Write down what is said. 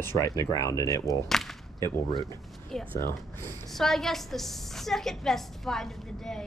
Right in the ground and it will root. Yeah. So I guess the second best find of the day.